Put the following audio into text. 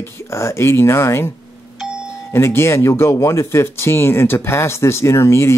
89. And again, you'll go 1 to 15, and to pass this intermediate